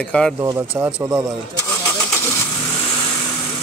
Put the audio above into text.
Car 2004 14,000।